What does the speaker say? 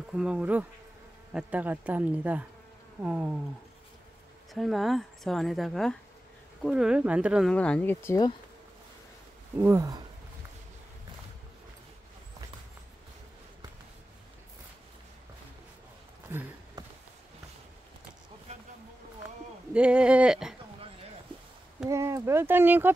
구멍으로 왔다 갔다 합니다. 설마 저 안에다가 꿀을 만들어 놓은 건 아니겠지요? 우와. 네. 네, 매월당님 커피.